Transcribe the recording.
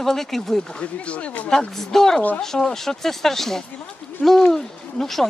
Великий вибух. Так здорово, що це страшне. Ну що,